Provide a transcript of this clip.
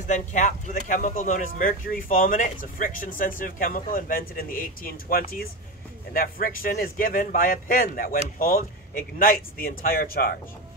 Then capped with a chemical known as mercury fulminate. It's a friction-sensitive chemical invented in the 1820s. And that friction is given by a pin that, when pulled, ignites the entire charge.